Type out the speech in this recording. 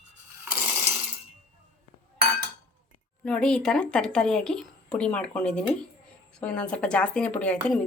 ನೋಡಿ, ಈ ಥರ ತರಿತರಿಯಾಗಿ ಪುಡಿ ಮಾಡ್ಕೊಂಡಿದ್ದೀನಿ. ಸೊ ಇನ್ನೊಂದು ಸ್ವಲ್ಪ ಜಾಸ್ತಿನೇ ಪುಡಿ ಆಯಿತು ನಿಮಗೆ.